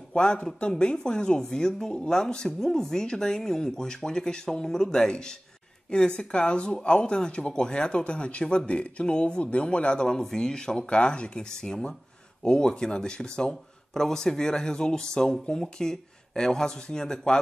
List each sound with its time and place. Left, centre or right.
0.1 s speech: centre